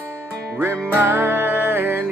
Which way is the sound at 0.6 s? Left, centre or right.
Right.